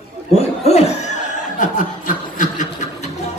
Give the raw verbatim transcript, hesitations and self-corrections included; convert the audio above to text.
What? Oh!